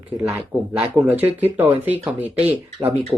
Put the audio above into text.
คือไลน์กลุ่มไลน์กลุ่มเราชื่อ Cryptocurrency Community เรามีกลุ่ม